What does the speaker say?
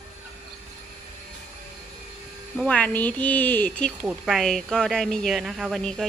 เมื่อวานนี้ที่ขูดไปก็ได้ไม่เยอะนะคะ วันนี้ก็